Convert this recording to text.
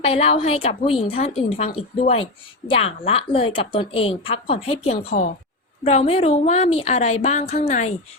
ไปเล่าให้กับผู้หญิงท่านอื่นฟังอีกด้วย อย่าละเลยกับตนเองพักผ่อนให้เพียงพอ เราไม่รู้ว่ามีอะไรบ้างข้างใน